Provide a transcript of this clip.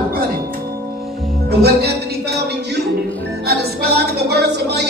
Running. And what Anthony found in you, I describe in the words of my